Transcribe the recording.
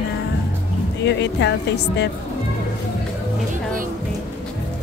You eat healthy, Steph. Eat healthy.